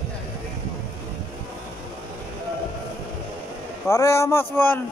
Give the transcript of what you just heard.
Pare, how much one?